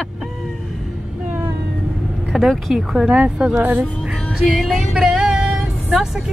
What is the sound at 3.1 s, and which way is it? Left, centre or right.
Speech, right.